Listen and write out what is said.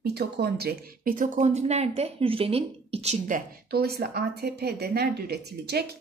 Mitokondri. Mitokondri nerede? Hücrenin içinde. Dolayısıyla ATP de nerede üretilecek?